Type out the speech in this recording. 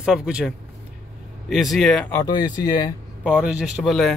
सब कुछ है। एसी है, ऑटो एसी है, पावर एडजस्टेबल है।